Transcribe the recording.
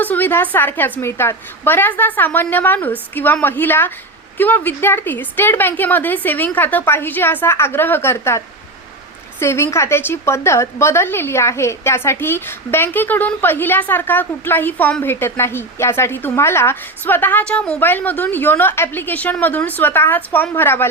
सुविधा सारख्याच मिळतात. बऱ्याचदा सामान्य माणूस किंवा महिला किंवा विद्यार्थी स्टेट बँकेमध्ये सेव्हिंग खातं पाहिजे असा आग्रह करतात. सेव्हिंग खात्याची पद्धत बदललेली आहे. त्यासाठी बँकेकडून पहिल्यासारखा कुठलाही फॉर्म भेटत नाही. यासाठी तुम्हाला स्वतःच्या मोबाईलमधून योनो ॲप्लिकेशनमधून स्वतःच फॉर्म भरावा.